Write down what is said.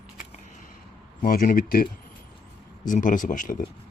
Macunu bitti. Zımparası başladı.